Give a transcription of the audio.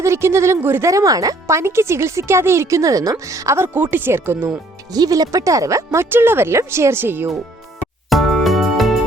ഇരിക്കുന്നതിലും ഗുരുതരമാണ് പനിക്ക് ചികിത്സിക്കാതെ ഇരിക്കുന്നതെന്നും അവർ കൂട്ടിച്ചേർക്കുന്നു. ഈ വിലപ്പെട്ട അറിവ് മറ്റുള്ളവരിലും ഷെയർ ചെയ്യൂ.